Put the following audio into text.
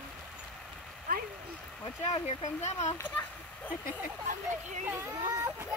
Watch out, here comes Emma.